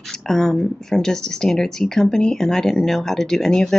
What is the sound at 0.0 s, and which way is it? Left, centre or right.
A woman's voice, centre.